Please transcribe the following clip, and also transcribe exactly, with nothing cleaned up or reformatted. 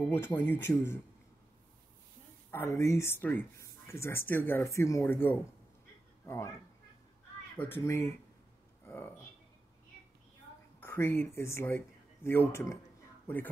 Which one you choosing out of these three? Because I still got a few more to go. Um, but to me, uh, Creed is like the ultimate when it comes.